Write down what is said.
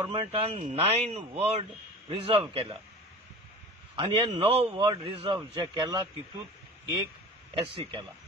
गव्हर्मेंटान 9 word reserve केला आनी हे 9 word reserve जे केला तितूंत एक SC केला.